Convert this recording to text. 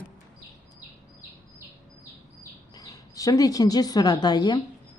Şimdi ikinci sıradayım.